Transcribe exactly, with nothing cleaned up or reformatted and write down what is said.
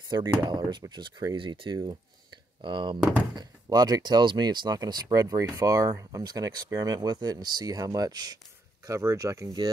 thirty dollars, which is crazy too. Um, logic tells me it's not gonna spread very far. I'm just gonna experiment with it and see how much coverage I can get.